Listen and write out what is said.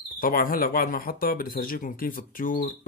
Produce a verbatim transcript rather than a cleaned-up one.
طبعا هلا بعد ما احطها بدي فرجيكم كيف الطيور.